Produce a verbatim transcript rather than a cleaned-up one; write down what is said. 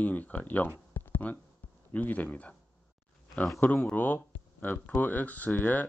이니까 영, 그러면 육이 됩니다. 어, 그러므로 에프엑스의